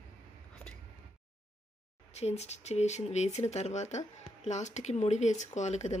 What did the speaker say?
Chain stitch వేసిన తర్వాత లాస్ట్కి ముడి వేసుకోవాలి కదా.